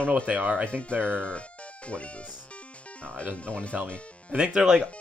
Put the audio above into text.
Don't know what they are. I think they're... What is this? No, it doesn't want to tell me. I think they're like